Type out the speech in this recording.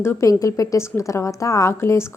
పెంకులు పెట్టేసుకున్న తర్వాత ఆకులు.